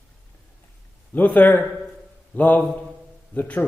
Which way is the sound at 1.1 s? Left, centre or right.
Left.